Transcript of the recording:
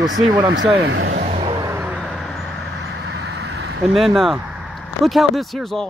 You'll see what I'm saying. And then look how this here's all